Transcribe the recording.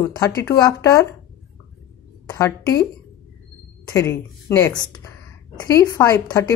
32 after 33. Next 3 5 35.